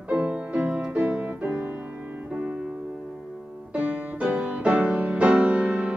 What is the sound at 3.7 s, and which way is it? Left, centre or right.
Music, right.